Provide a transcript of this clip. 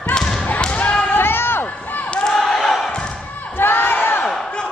加油！加油！